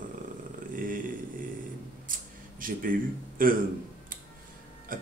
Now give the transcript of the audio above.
et GPU,